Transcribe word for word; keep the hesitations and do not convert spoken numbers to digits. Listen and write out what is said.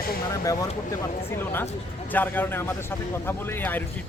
ওনারা ব্যবহার করতে পারতেছিল না, যার কারণে আমাদের সাথে কথা বলে এই আয়রন।